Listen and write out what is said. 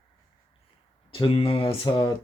전능하사.